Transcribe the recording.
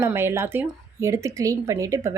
நம்ம எல்லாத்தையும் எடுத்து க்ளீன் பண்ணிவிட்டு இப்போ.